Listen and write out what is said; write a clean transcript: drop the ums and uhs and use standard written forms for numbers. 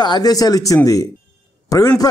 ఆదేశాలిచ్చింది. Praveen.